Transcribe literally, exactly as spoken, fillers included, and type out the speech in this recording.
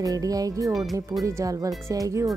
Ready आएगी। ओढ़नी पूरी जाल वर्क से आएगी। और।